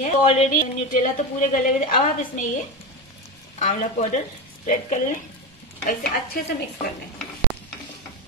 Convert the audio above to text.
है। तो already Nutella तो पूरे गले हुए थे। अब आप इसमें ये आंवला पाउडर स्प्रेड कर लें और इसे अच्छे से मिक्स कर लें।